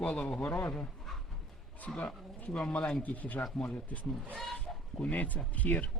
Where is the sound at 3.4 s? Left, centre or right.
Centre.